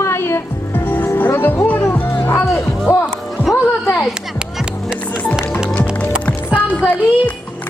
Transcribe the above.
Має родоводу, але о, молодець! Сам заліз.